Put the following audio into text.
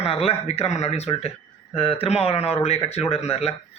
விக்ரமன் அப்படின்னு சொல்லிட்டு திருமாவளவன் அவர்களுடைய கட்சியிலோடு இருந்தார்ல.